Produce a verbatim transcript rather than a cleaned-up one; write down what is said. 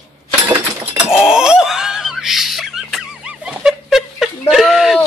Oh, shit. No!